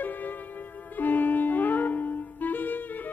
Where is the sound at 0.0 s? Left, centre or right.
Left.